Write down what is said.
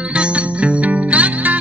(no speech)